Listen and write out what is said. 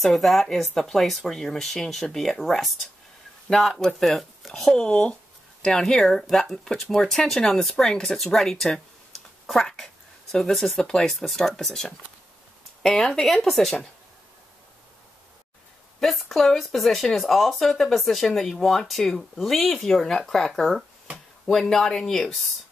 So that is the place where your machine should be at rest. Not with the hole down here. That puts more tension on the spring because it's ready to crack. So this is the place, the start position. And the end position. This closed position is also the position that you want to leave your nutcracker when not in use.